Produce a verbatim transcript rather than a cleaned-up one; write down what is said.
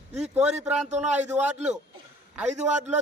ఈ కోరి ప్రాంతంలో ఐదు వార్డులు, ఐదు వార్డులో.